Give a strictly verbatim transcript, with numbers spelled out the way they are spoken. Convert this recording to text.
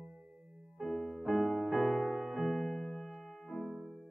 (no speech)